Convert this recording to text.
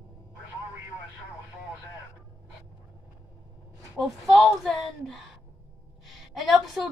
But if I were you, I'd start with Fall's End. Well, Fall's End in episode